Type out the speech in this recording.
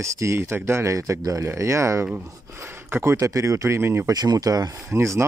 И так далее, и так далее. Я какой-то период времени почему-то не знал.